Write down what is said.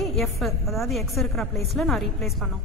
F, அதாவது X இருக்கிற பிளேஸில் நான் ரீப்ளேஸ் பண்ண.